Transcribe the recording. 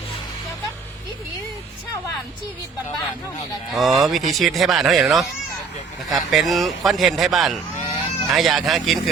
เกี่ยวกับวิถีชาวบ้านชีวิตบ้านๆเฮานี่ล่ะจ้ะ อ๋อวิถีชีวิตไทบ้านเขาเนี่ยเนาะ นะครับเป็นคอนเทนต์ไทบ้าน หาอยากหากินคือ